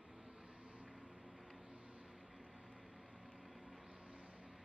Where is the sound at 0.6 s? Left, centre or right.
Right.